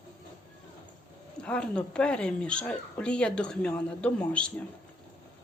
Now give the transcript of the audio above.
Гарно перемішаю. Олія духмяна, домашня.